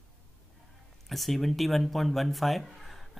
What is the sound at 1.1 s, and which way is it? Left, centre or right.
Speech, centre.